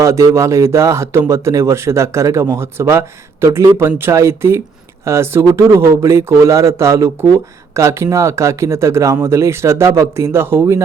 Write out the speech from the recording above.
ದೇವಾಲಯದ 19ನೇ ವರ್ಷದ ಕರಗ ಮಹೋತ್ಸವ ತೊಟ್ಲಿ ಪಂಚಾಯಿತಿ, ಸುಗಟೂರು ಹೋಬಳಿ, ಕೋಲಾರ ತಾಲೂಕು ಕಾಕಿನತ ಗ್ರಾಮದಲ್ಲಿ ಶ್ರದ್ಧಾಭಕ್ತಿಯಿಂದ ಹೂವಿನ.